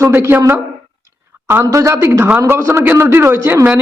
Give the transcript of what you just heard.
দেখি আমরা। আন্তর্জাতিক ধান গবেষণা কেন্দ্রটি রয়েছে।